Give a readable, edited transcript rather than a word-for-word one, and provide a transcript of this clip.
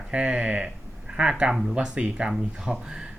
แค่ 5 กรัมหรือว่า 4 กรัมนี่ก็